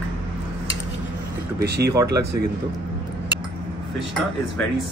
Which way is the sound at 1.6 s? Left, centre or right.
Right.